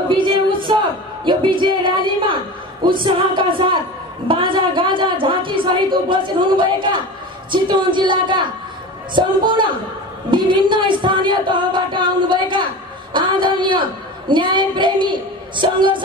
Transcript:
विजय उत्सव, यो विजय र्यालीमा उत्साहका साथ बाजा गाजा झाँकी सहित उपस्थित हुनुभएका चितवन जिल्लाका सम्पूर्ण विभिन्न स्थानीय तहबाट आउनुभएका आदरणीय न्यायप्रेमी सङ्घर्ष।